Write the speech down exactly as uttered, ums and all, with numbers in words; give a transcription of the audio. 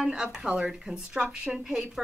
Of colored construction paper.